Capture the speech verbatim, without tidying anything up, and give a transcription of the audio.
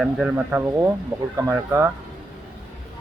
냄새를 맡아보고 먹을까 말까.